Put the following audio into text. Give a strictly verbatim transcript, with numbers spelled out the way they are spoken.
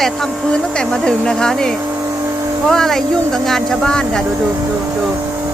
แต่ทำพื้นตั้งแต่มาถึงนะคะนี่ เพราะอะไรยุ่งกับงานชาวบ้านค่ะ ดูดูดูดู